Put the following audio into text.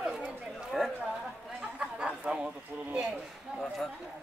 ¿Qué? Estamos nosotros puros. Ajá.